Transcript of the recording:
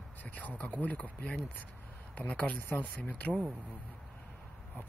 Всяких алкоголиков, пьяниц. Там на каждой станции метро.